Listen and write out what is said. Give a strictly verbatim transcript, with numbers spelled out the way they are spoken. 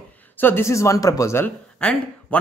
So this is one proposal, and one.